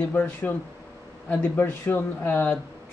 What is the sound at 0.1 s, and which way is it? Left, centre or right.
Speech, left.